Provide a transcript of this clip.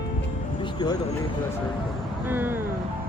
বৃষ্টি হয় তখন এই।